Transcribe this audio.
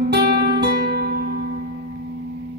(no speech)